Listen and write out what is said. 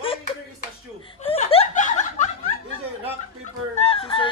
Why there is a shoe? You say rock, paper, scissors.